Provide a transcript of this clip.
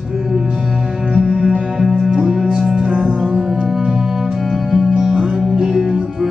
Words of power under.